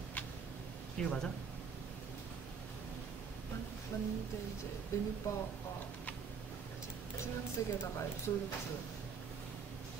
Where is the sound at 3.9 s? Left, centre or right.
Left.